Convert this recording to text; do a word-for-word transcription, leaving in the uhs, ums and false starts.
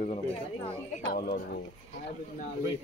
Ball और वो।